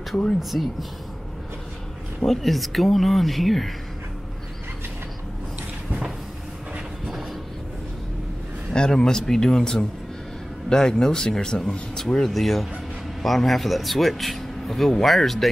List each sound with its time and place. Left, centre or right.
0.4 s speech: centre
2.2 s speech: centre
8.7 s speech: centre
12.3 s speech: centre